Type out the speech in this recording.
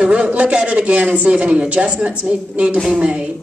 To look at it again and see if any adjustments need to be made.